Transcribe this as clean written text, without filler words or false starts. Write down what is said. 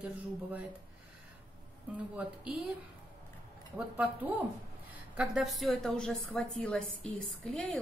Держу, бывает. Вот. И вот потом, когда все это уже схватилось и склеилось,